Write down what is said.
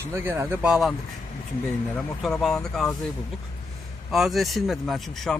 Genelde bağlandık bütün beyinlere. Motora bağlandık, arızayı bulduk. Arızayı silmedim ben çünkü şu an.